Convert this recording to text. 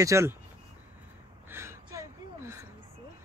चल। चलती हूँ मैं सही से।